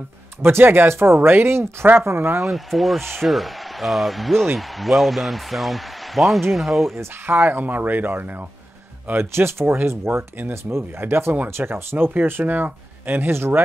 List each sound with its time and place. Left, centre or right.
0.4 s speech: right
2.4 s speech: centre
7.2 s speech: right